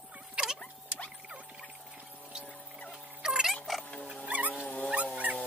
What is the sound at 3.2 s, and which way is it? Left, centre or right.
Frog, centre.